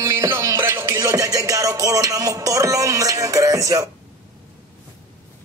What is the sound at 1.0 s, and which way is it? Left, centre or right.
Music, right.